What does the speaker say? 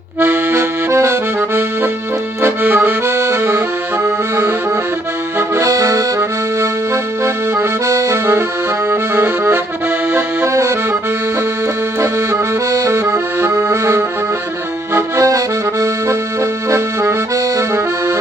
(no speech)